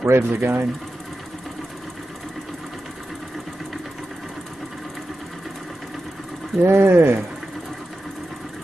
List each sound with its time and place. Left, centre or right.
0.0 s speech: right
6.6 s speech: right